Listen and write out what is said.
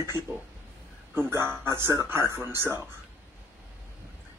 People whom God set apart for himself.